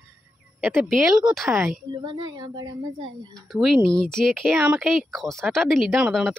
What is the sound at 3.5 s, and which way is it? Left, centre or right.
A woman's voice, centre.